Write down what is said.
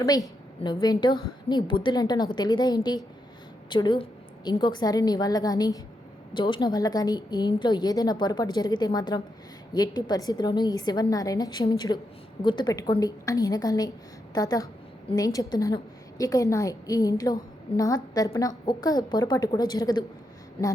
నువ్వేంటో నీ బుద్ధులేంటో నాకు తెలీదా ఏంటి? చూడు, ఇంకొకసారి నీ వల్ల కానీ జ్యోత్స్న వల్ల కానీ ఈ ఇంట్లో ఏదైనా పొరపాటు జరిగితే మాత్రం ఎట్టి పరిస్థితిలోనూ ఈ శివన్నారాయణ క్షమించుడు, గుర్తుపెట్టుకోండి అని వెనకాలనే తాత నేను చెప్తున్నాను, ఇక నా ఈ ఇంట్లో నా తరపున ఒక్క పొరపాటు కూడా జరగదు. నా